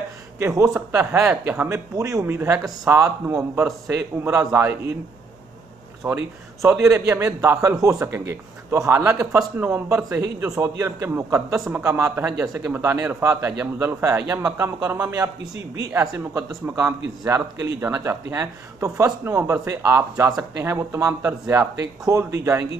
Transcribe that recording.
कि हो सकता है कि हमें पूरी उम्मीद है कि 7 नवंबर से उमरा ज़ायरीन सऊदी अरेबिया में दाखिल हो सकेंगे। तो हालांकि 1 नवंबर से ही जो सऊदी अरब के मुक़द्दस मकामात हैं, जैसे कि मैदान अरफात है या मुज़दलिफ़ा है या मक्का मुकर्रमा में आप किसी भी ऐसे मुक़द्दस मकाम की ज़ियारत के लिए जाना चाहते हैं तो 1 नवंबर से आप जा सकते हैं। वो तमाम तर ज़ियारतें खोल दी जाएंगी।